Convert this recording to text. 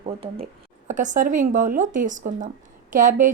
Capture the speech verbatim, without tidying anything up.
పోతుంది. ఒక సర్వింగ్ బౌల్లో తీసుకుందాం. క్యాబేజ్.